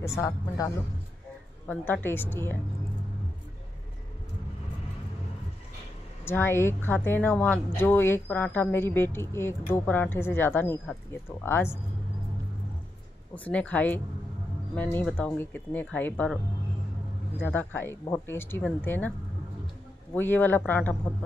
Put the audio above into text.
के साथ में डालो, बनता टेस्टी है। जहाँ एक खाते हैं ना, वहाँ जो एक पराठा मेरी बेटी एक दो पराठे से ज़्यादा नहीं खाती है। तो आज उसने खाए, मैं नहीं बताऊंगी कितने खाए, पर ज़्यादा खाए, बहुत टेस्टी बनते हैं ना। वो ये वाला पराठा बहुत।